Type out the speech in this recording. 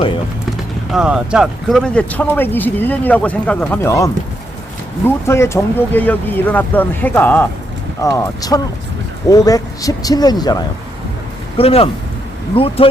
거예요. 자, 그러면 이제 1521년이라고 생각을 하면 루터의 종교개혁이 일어났던 해가 1517년이잖아요. 그러면 루터